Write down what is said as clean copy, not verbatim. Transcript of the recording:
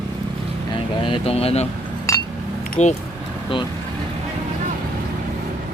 Yan, gaya nitong ano, Coke. Ito.